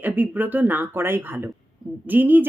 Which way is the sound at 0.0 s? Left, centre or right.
Right.